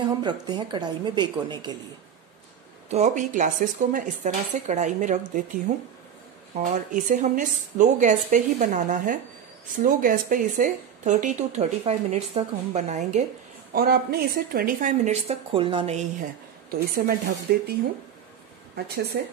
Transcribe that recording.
हम रखते हैं कढ़ाई में बेक होने के लिए। तो अब ये ग्लासेस को मैं इस तरह से कढ़ाई में रख देती हूँ और इसे हमने स्लो गैस पे ही बनाना है। स्लो गैस पे इसे 30 to 35 minutes तक हम बनाएंगे और आपने इसे 25 मिनट्स तक खोलना नहीं है। तो इसे मैं ढक देती हूँ अच्छे से।